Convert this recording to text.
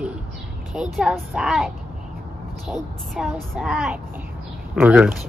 Cake outside. Cake outside. Okay.